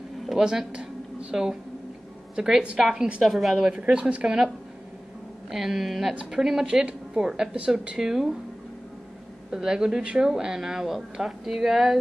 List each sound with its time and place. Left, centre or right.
0.3 s a woman's voice: centre
3.7 s speech: centre
5.5 s speech: centre
9.5 s speech: centre